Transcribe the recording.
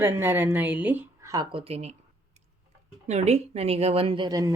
ರನ್ನರನ್ನು ಇಲ್ಲಿ ಹಾಕೋತೀನಿ. ನೋಡಿ, ನಾನೀಗ ಒಂದು ರನ್ನರ್.